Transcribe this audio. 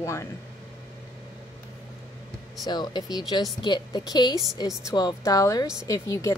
So if you just get the case, it's $12. If you get